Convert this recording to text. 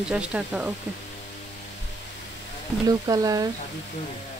50 টাকা, ওকে। Blue colour.